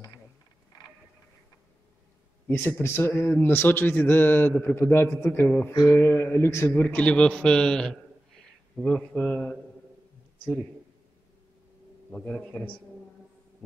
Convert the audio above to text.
И се насочвайте да преподавате тук в Люксембург или в Цюрих. България ти хареса.